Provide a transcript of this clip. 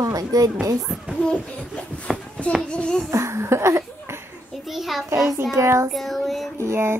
My goodness. You see how fast Crazy girls. Going? Yes.